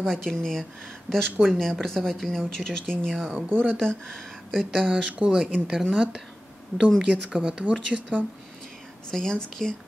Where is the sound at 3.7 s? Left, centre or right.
Centre.